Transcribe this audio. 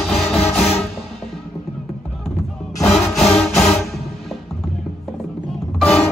(no speech)